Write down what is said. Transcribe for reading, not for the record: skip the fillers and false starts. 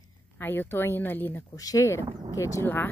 Aí eu tô indo ali na cocheira, porque de lá